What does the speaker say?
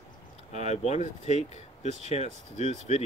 I wanted to take this chance to do this video.